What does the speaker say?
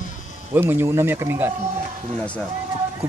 Wewe mwenyewe una miaka mingapi ndugu yangu? 17.